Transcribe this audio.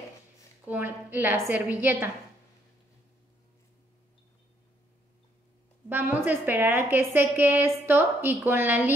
con la servilleta. Vamos a esperar a que seque esto y con la